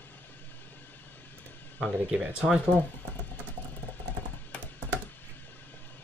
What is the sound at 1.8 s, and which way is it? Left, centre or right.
Speech, centre.